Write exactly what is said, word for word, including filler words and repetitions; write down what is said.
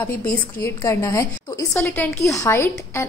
भी base create करना है। तो इस वाले टेंट की हाइट एंड।